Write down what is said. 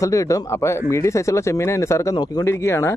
Result കിട്ടും. അപ്പോൾ medium സൈസുള്ള ചെമ്മീനെ നിസാർക്ക് നോക്കിക്കൊണ്ടിരിക്കുകയാണ്.